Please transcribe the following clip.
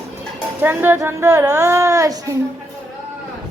ઠંડો ઠંડો રસ.